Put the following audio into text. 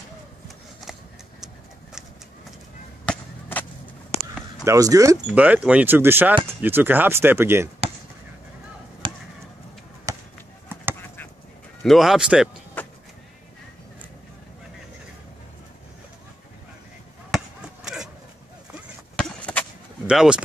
That was good, but when you took the shot, you took a hop step again. No hop step. That was